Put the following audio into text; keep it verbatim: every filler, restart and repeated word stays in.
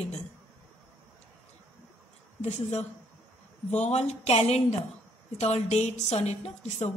This is a wall calendar with all dates on it. No? This is a